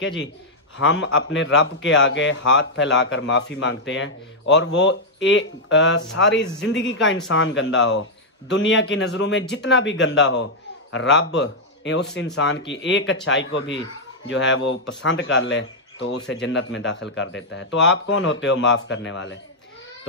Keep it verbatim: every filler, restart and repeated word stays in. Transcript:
है जी, हम अपने रब के आगे हाथ फैलाकर माफ़ी मांगते हैं और वो एक आ, सारी ज़िंदगी का इंसान गंदा हो, दुनिया की नज़रों में जितना भी गंदा हो, रब उस इंसान की एक अच्छाई को भी जो है वो पसंद कर ले तो उसे जन्नत में दाखिल कर देता है। तो आप कौन होते हो माफ़ करने वाले?